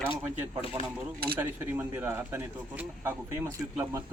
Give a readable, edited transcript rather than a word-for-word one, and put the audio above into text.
ಗ್ರಾಮ ಪಂಚಾಯತ್ ಪಡುಪಣಂಬೂರು, ಓಂಕಾರೇಶ್ವರಿ ಮಂದಿರ 10ನೇ ತೋಕೂರು ಹಾಗೂ famous youth club ಮತ್ತು.